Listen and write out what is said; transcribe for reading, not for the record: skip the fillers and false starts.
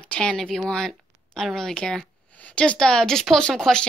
10 if you want. I don't really care. Just post some questions.